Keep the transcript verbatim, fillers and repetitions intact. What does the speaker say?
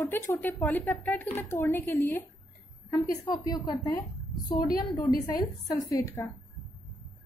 छोटे छोटे पॉलीपेप्टाइड में तोड़ने के लिए हम किसका उपयोग करते हैं? सोडियम डोडिसाइल सल्फेट का।